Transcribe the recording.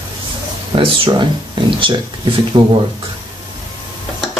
Let's try and check if it will work.